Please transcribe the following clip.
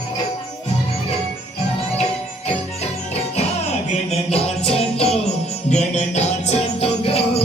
हा गण नाचतो, गण नाचतो.